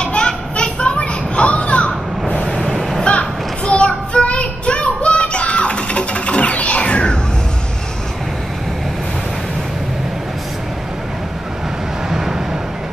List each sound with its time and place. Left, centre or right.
0.0 s a sound: left
0.6 s children playing: left
3.0 s child singing: left